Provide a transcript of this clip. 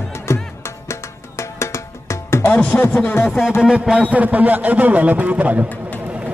ارشد سنیڑا صاحب ولوں 500 روپیہ۔ ادھروں لے لو بھئی، ایدھر آ جاؤ۔